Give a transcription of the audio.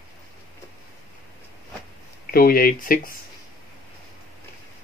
286.